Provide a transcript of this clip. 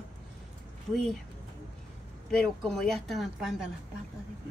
Fui, pero como ya estaban pandas las patas.